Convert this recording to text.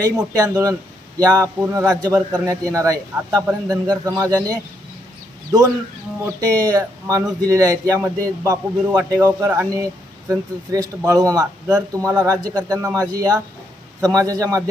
मोठे आंदोलन या पूर्ण राज्यभर करण्यात येणार आहे. आतापर्यंत धनगर समाजाने दोन मोठे माणूस दिलेले आहेत, यामध्ये बापू बिरू वाटेगावकर आणि संत श्रेष्ठ बाळूमामा. जर तुम्हाला राज्यकर्त्यांना माझी या समाजाच्या माध्यमातून.